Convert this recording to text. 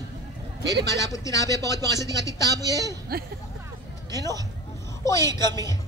Keni malaput tinape pa, at mga sa ding atin tamu, e. Ginu, o ikami.